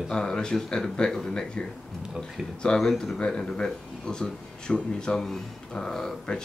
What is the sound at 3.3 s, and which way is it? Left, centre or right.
Speech, centre.